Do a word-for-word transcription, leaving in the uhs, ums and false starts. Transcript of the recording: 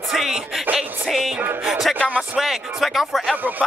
T eighteen, check out my swag, swag I'm forever.